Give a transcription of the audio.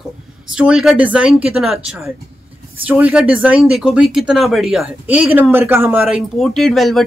Stall का design कितना अच्छा है, स्टोल का डिजाइन देखो भाई कितना बढ़िया है। एक नंबर का हमारा इंपोर्टेड वेलवेट।